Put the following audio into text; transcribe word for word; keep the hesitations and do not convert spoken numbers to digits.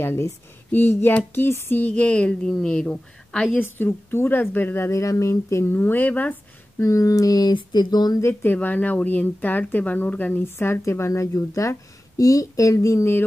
Y aquí sigue el dinero. Hay estructuras verdaderamente nuevas, este, donde te van a orientar, te van a organizar, te van a ayudar y el dinero.